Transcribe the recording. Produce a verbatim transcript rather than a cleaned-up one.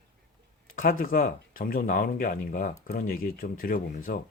카드가 점점 나오는 게 아닌가 그런 얘기 좀 드려보면서.